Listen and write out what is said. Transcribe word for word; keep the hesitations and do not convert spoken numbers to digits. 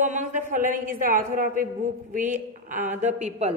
Amongst the following is the author of a book We the People?